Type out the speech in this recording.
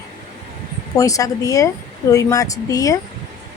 পুঁই শাক দিয়ে, রুই মাছ দিয়ে।